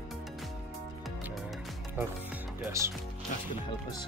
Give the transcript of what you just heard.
Yes. That's going to help us.